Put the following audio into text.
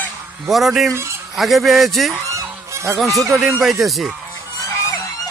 বড় ডিম আগে পেয়েছি, এখন ছোটো ডিম পাইতেছি।